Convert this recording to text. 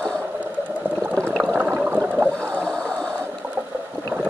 (no speech)